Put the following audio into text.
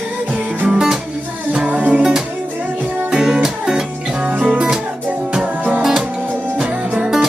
(no speech)